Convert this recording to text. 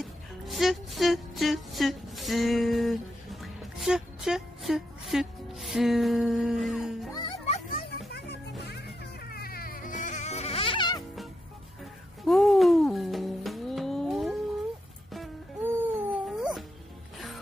すすすすすすすすすす。